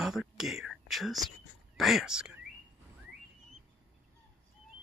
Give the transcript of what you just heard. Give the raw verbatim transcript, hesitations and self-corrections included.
Another gator. Just bask.